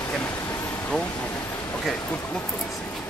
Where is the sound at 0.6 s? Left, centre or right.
Left.